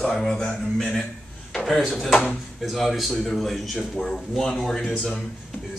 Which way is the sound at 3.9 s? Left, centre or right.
Centre.